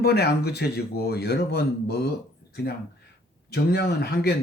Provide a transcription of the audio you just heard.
번에 안 그쳐지고 여러 번 뭐 그냥 정량은 한 개.